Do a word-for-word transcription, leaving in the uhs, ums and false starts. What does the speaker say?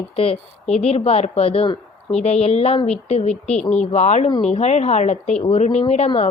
எதிர்பார்ப்பதும் இதையெல்லாம் விட்டுவிட்டு நீ வாழும் நிகழ்காலத்தை ஒரு நிமிடமாவது.